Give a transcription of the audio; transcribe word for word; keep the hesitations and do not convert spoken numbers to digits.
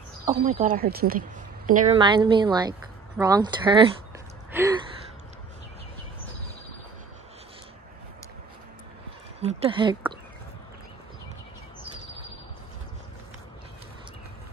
Oh my god, I heard something. And it reminds me, like, Wrong Turn. What the heck?